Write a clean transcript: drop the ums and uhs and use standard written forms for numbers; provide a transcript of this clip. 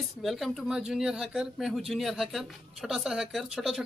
Welcome to my junior hacker. मैं हूँ junior hacker, छोटा सा हैकर, छोटा छोटा।